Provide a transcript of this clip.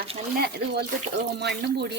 നല്ല ഇതുപോലത്തെ മണ്ണും പൊടി.